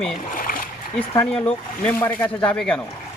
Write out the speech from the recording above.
স্থানীয় লোক মেম্বারের কাছে যাবে কেন?